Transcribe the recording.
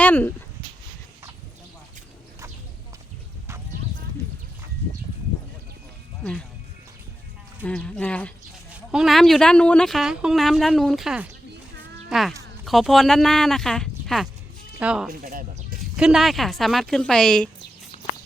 น นะคะ ห้องน้ำอยู่ด้านนู้นนะคะ ห้องน้ำด้านนู้นค่ะ ค่ะ ขอพรด้านหน้านะคะค่ะ ก็ ขึ้นไปได้แบบ ขึ้นได้ค่ะ สามารถขึ้นไป